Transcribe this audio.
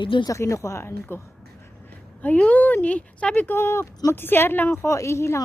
Doon sa kinukuhaan ko. Ayun eh. Sabi ko, magsi-CR lang ako, ihi lang.